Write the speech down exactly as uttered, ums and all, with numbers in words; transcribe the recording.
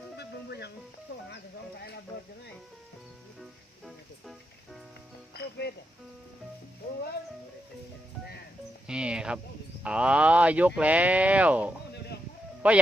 ไปเบิ่งไปหยังโทรหาแต่สองสายรับรถจะไหน โทรเฟซอ่ะ โทรว่า นี่ครับ อ๋อ ยกแล้ว